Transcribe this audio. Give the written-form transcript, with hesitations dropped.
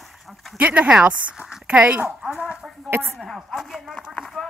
Get in the house, okay? No, I'm not freaking going in the house. I'm getting my freaking phone.